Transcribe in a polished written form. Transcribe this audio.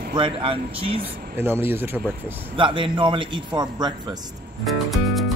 Bread and cheese. They normally use it for breakfast. That they normally eat for breakfast.